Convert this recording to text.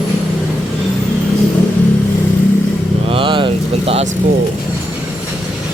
Yan, sobrang taas po.